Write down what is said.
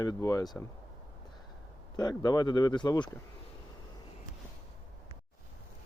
Відбувається. Так, давайте дивитись ловушки.